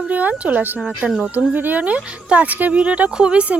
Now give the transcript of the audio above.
Everyone, চলে আসলাম একটা নতুন ভিডিও নিয়ে। তো আজকের ভিডিওটা খুবই